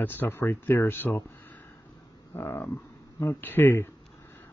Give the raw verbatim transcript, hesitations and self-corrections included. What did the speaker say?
That stuff right there. So, um, okay.